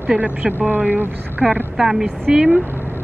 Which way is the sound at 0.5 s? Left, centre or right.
Right.